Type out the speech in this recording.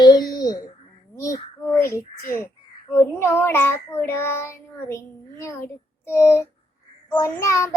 മുങ്ങിക്കുളിച്ച് പൊന്നോട പുടവനുറിഞ്ഞൊടുത്ത് പൊന്നാമ്പ.